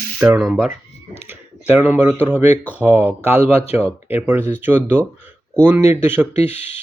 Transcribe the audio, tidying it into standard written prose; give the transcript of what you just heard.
13 নম্বর। 13 নম্বর উত্তর হবে খ, কালবাচক। এরপর হচ্ছে 14, কোন নির্দেশকটি